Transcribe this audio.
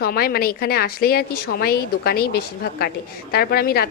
সময় মানে এখানে আসলেই আর কি সময় এই দোকানেই বেশিরভাগ কাটে। তারপর আমি রাত।